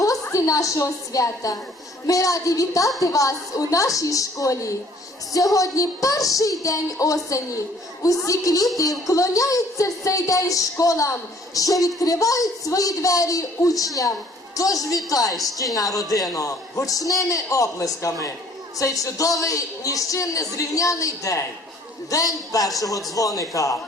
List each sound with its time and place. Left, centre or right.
0.0 s a woman's voice: left